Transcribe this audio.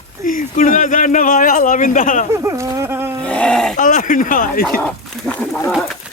কোনো জায়গায় যান না ভাই, আলামিন দা, আলামিন ভাই।